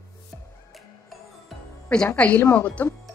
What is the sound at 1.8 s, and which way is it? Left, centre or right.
A woman's voice, centre.